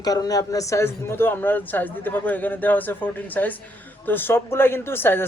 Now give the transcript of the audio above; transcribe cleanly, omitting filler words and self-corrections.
কারণে আপনার সাইজ মতো আমরা সাইজ দিতে পারবো। এখানে দেওয়া হচ্ছে 14 সাইজ। তো সবগুলাই কিন্তু সাইজ।